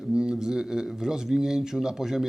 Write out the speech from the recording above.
W rozwinięciu na poziomie